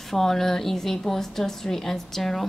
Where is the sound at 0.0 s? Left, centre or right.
Centre.